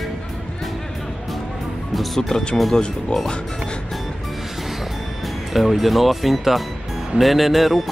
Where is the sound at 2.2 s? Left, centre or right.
Centre.